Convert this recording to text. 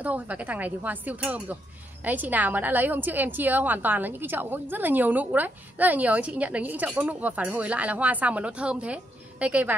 Thôi. Và cái thằng này thì hoa siêu thơm rồi. Đấy, chị nào mà đã lấy hôm trước em chia hoàn toàn là những cái chậu có rất là nhiều nụ đấy. Rất là nhiều anh chị nhận được những chậu có nụ và phản hồi lại là hoa sao mà nó thơm thế. Đây cây vàng.